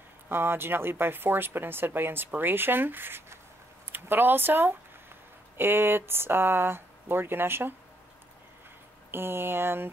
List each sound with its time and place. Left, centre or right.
0.3 s speech: right
9.1 s speech: right